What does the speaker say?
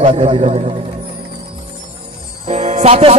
दे दी। साथे।